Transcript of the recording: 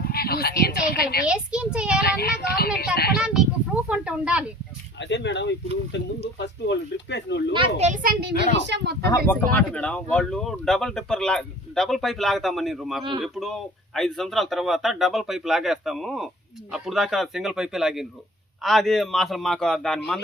ఈ స్కీమ్ చేయగలం. ఏ స్కీమ్ చేయాలన్నా గవర్నమెంట్ తరఫున మీకు ప్రూఫ్ ఉంటూ ఉండాలి. అదే మేడం, ఇప్పుడు ఇంతకు ముందు ఫస్ట్ వాళ్ళు డ్రిప్ వేసిన వాళ్ళు నాకు తెలుసండి మీ విషయం మొత్తం తెలుసు. ఒక్క మాట మేడం, వాళ్ళు double dripper double pipe లాగుతామని మాకు. ఎప్పుడు 5 సంవత్సరాల తర్వాత డబల్ పైప్ లాగేస్తాము, అప్పుడు దాకా సింగిల్ పైపే లాగిండ్రు. అది అసలు మాకు దాని మంద.